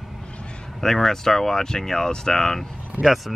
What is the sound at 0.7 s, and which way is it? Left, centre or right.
Speech, centre.